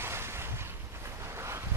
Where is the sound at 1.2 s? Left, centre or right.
Right.